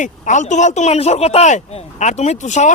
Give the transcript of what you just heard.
আলতু ফালতু মানুষের কথায় আর তুমি সাহস।